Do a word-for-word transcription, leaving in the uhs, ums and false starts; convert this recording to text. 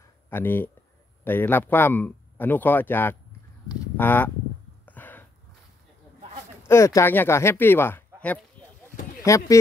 อันนี้ ได้รับความอนุเคราะห์จาก อ่า เออจากเนี่ยก็แฮปปี้ป่ะแฮป แฮปปี้